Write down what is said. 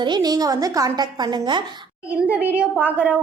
நீங்கள் வந்து கான்டாக்ட் பண்ணுங்கள். இந்த வீடியோ பார்க்குற.